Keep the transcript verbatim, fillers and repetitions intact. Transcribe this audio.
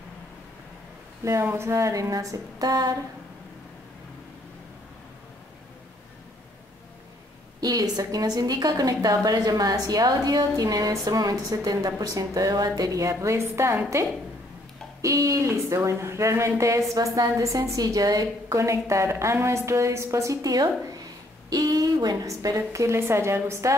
Le vamos a dar en aceptar. Y listo, aquí nos indica conectado para llamadas y audio. Tiene en este momento setenta por ciento de batería restante. Y listo, bueno, realmente es bastante sencillo de conectar a nuestro dispositivo. Y bueno, espero que les haya gustado.